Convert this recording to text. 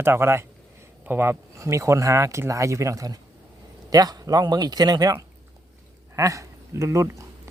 เจ้าก็ได้ เพราะว่ามีคนหากินหลายอยู่พี่น้องเท่านี้ เดี๋ยวลองเบิ่งอีกทีหนึงพี่น้อง ฮะลุดๆ